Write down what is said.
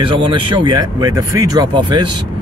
Is I want to show you where the free drop-off is.